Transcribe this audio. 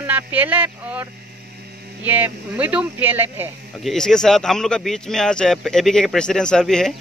PLF और ये मिदुम PLF है। ओके, इसके साथ हम लोग का बीच में आज ABK के प्रेसिडेंट सर भी है।